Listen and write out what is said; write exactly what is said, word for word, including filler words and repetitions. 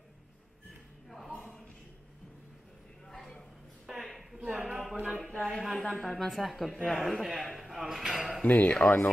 Tuo mopo näyttää ihan tämän päivän sähköpyörältä. Niin, ainoa.